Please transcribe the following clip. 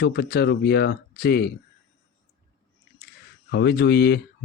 50 રૂપિયા છે. હવે જોઈએ.